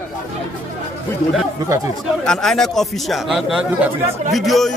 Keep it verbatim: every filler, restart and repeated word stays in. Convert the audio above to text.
Look at it. An I N E C official That, that, look at it. Video.